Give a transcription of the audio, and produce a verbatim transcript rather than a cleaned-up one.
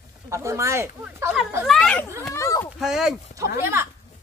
អត់ទេម៉ែ ទៅលេង ហេង ឈប់ភ្លាម។